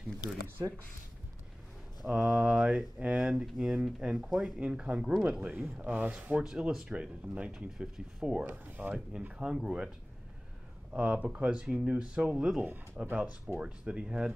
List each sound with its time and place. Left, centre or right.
2.0 s speech: centre
4.6 s speech: centre
5.5 s speech: right
6.4 s speech: centre
10.9 s speech: centre
12.6 s speech: right